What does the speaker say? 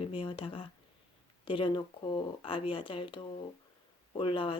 메어다가 내려놓고 아비아달도 올라와.